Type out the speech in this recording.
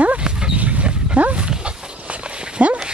Come on. Come on.